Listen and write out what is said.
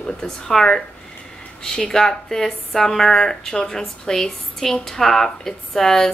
With this heart. She got this summer Children's Place tank top. It says